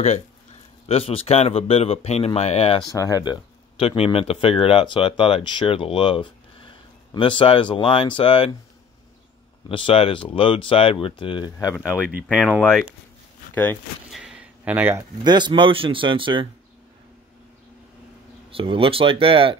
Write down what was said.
Okay, this was kind of a bit of a pain in my ass. Took me a minute to figure it out, so I thought I'd share the love. On this side is the line side. On this side is the load side, where to have an LED panel light. Okay, and I got this motion sensor. So if it looks like that,